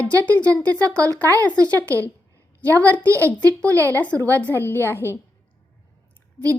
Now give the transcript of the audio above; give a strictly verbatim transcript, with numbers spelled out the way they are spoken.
राज्यातील जनतेचा कल काय असू शकेल यावरती एक्झिट पोल यायला सुरुवात झालेली आहे.